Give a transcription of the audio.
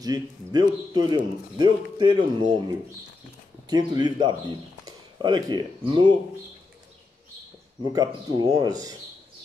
De Deuteronômio, o quinto livro da Bíblia. Olha aqui, no capítulo 11,